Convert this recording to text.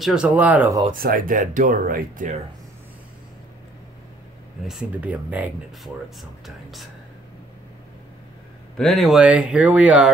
There's a lot of outside that door right there. And I seem to be a magnet for it sometimes. But anyway, here we are.